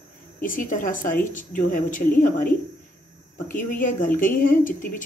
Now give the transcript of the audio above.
इसी तरह सारी जो है वो छल्ली हमारी पकी हुई है, गल गई है। जितनी भी।